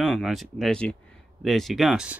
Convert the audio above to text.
There's your gas.